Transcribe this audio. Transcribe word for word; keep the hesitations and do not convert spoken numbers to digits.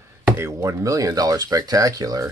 A one million dollar spectacular.